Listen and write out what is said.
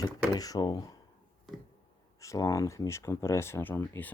Пройшов шланг між компресором і